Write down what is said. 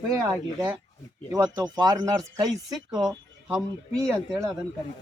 ಆಗಿದೆ. ಇವತ್ತು ಫಾರಿನರ್ಸ್ ಕೈ ಸಿಕ್ಕು ಹಂಪಿ ಅಂತೇಳಿ ಅದನ್ನು ಕರೀತಾರೆ.